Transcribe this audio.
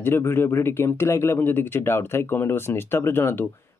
ଆଜିର ଭିଡ଼ିଓଟି କେମିତି ଲାଗିଲା ଏବଂ ଯଦି କିଛି ଡାଉଟ୍ ଥାଏ, କମେଣ୍ଟ ବକ୍ସ ନିଶ୍ଚିତ ଭାବରେ ଜଣାନ୍ତୁ।